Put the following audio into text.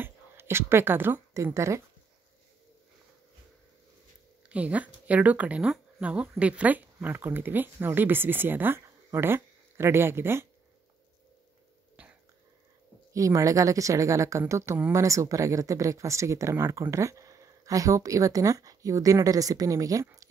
ಎಷ್ಟು ಬೇಕಾದರೂ ತಿಂತಾರೆ. ಈಗ ಎರಡೂ ಕಡೆಯೂ ನಾವು ಡೀಪ್ ಫ್ರೈ ಮಾಡ್ಕೊಂಡಿದ್ದೀವಿ. ನೋಡಿ, ಬಿಸಿ ಬಿಸಿಯಾದ ವಡೆ ರೆಡಿಯಾಗಿದೆ. ಈ ಮಳೆಗಾಲಕ್ಕೆ ಚಳಿಗಾಲಕ್ಕಂತೂ ತುಂಬಾ ಸೂಪರಾಗಿರುತ್ತೆ ಬ್ರೇಕ್ಫಾಸ್ಟಿಗೆ ಈ ಥರ ಮಾಡಿಕೊಂಡ್ರೆ. I hope ಇವತ್ತಿನ ಈ ಉದ್ದಿನವಡೆ ರೆಸಿಪಿ ನಿಮಗೆ.